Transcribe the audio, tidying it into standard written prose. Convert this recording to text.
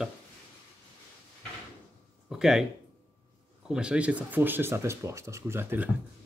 Ok? Come se la licenza fosse stata esposta, scusate.